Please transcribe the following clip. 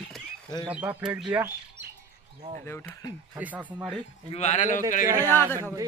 डब्बा फेंक दिया। शांता कुमारी। वायरल हो।